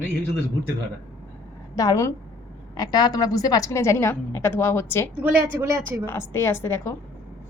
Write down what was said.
এই হেবি সুন্দর ঘুরছে ধোঁয়াটা। দারুণ একটা, তোমরা বুঝতে পারছো কিনা জানি না, একটা ধোয়া হচ্ছে। গলে যাচ্ছে, গলে যাচ্ছে এবার। আস্তে আস্তে দেখো।